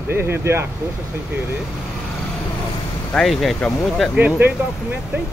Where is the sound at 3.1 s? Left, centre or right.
Centre.